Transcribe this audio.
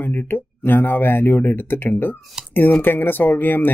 വേണ്ടിയിട്ട് ഞാൻ ആ വാല്യൂ ഇവിടെ എടുത്തിട്ടുണ്ട്. ഇനി നമുക്ക് എങ്ങനെ സോൾവ് ചെയ്യാം?